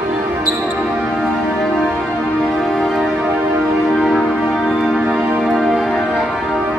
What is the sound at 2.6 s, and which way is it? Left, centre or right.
Music, centre.